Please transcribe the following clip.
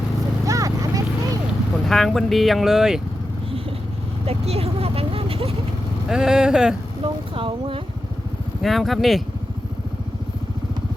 สุดยอด Amazing หนทางเปิ้นดียังเลย แต่กี้เอามาตั้งนั้น เออ ลงเขามา งามครับนี่